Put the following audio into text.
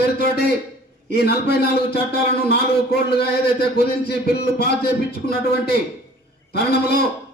పేరుతోటి ఈ 44 చట్టాలను 4 కోట్లుగా ఏదైతే కుదించి బిల్లు పాస్ చేయించుకున్నటువంటి తరుణంలో.